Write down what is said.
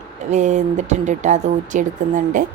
വെന്തിട്ടുണ്ട് കേട്ടോ. അത് ഊറ്റിയെടുക്കുന്നുണ്ട്.